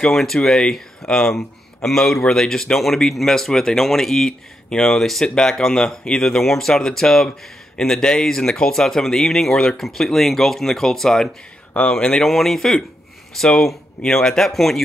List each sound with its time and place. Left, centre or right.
0.1 s speech: centre